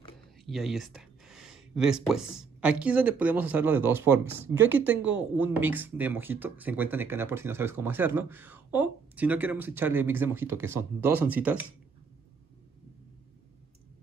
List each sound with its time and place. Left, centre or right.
0.5 s speech: centre